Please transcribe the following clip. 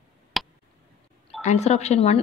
Answer option 1.